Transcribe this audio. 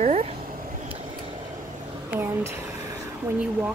And when you walk